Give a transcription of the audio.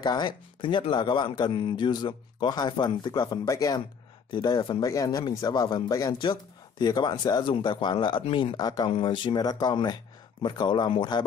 Cái thứ nhất là các bạn cần user có hai phần, tức là phần backend. Thì đây là phần backend nhé, mình sẽ vào phần backend trước. Thì các bạn sẽ dùng tài khoản là admin@gmail.com này, mật khẩu là 123.